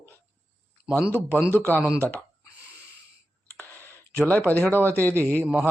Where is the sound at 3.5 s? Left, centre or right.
Right.